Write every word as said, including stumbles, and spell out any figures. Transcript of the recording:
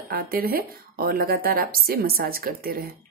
आते रहे और लगातार आप इसे मसाज करते रहे।